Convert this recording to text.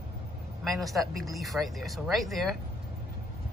Minus that big leaf right there. So right there.